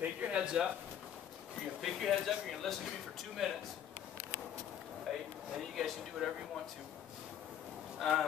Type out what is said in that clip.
Pick your heads up. You're going to pick your heads up. You're going to listen to me for 2 minutes. Okay? Then you guys can do whatever you want to.